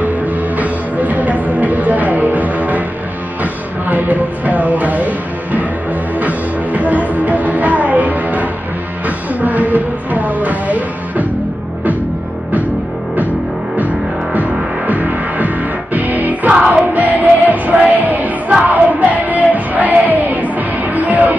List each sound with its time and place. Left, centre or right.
0.6 s music: right
3.8 s speech: right
6.1 s music: right
13.7 s music: right
16.5 s music: centre
16.9 s music: right